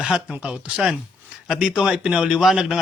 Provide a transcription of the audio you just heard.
Lahat ng kautusan. At dito nga ipinaliwanag ng